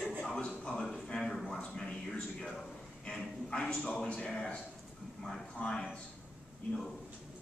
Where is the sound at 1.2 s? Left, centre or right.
Centre.